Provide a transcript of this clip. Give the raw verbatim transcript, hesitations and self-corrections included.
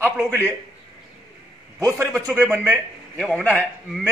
आप लोगों के लिए बहुत सारे बच्चों के मन में यह भावना है। मैं।